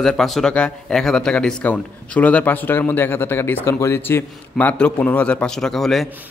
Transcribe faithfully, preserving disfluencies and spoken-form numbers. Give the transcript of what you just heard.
হাজার পাঁচশো টাকা, এক হাজার টাকা ডিসকাউন্ট। ষোলো হাজার পাঁচশো টাকার মধ্যে এক হাজার টাকা ডিসকাউন্ট করে দিচ্ছি, মাত্র পনেরো হাজার পাঁচশো টাকা হলে।